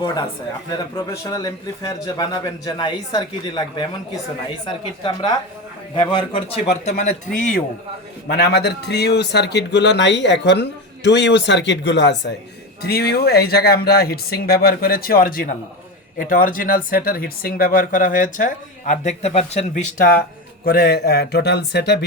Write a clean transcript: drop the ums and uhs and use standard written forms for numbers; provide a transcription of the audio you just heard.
Board আছে। আপনারা professional amplifier যে বানাবেন যে না এই সার্কিটই লাগবে এমন কিছু না। এই সার্কিটটা আমরা ব্যবহার করছি বর্তমানে 3U, মানে আমাদের 3U সার্কিটগুলো নাই, এখন 2U সার্কিটগুলো আছে। 3U এই জায়গায় আমরা হিটসিং ব্যবহার করেছি অরিজিনাল, এটা অরিজিনাল সেটের হিটসিং ব্যবহার করা হয়েছে। আর দেখতে পাচ্ছেন 20টা করে টোটাল সেটে।